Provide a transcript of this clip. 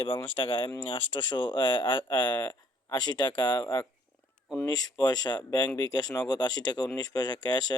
বাংলাদেশ টাকায় 880 টাকা 19 পয়সা, ব্যাংক বিকাশ নগদ 80 টাকা 19 পয়সা, ক্যাশ।